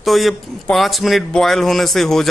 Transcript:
तो ये 5 minute boil होने से हो।